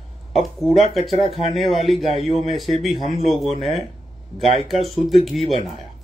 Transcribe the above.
अब कूड़ा कचरा खाने वाली गायों में से भी हम लोगों ने गाय का शुद्ध घी बनाया।